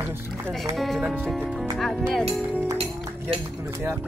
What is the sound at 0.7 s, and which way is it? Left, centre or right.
Speech, centre.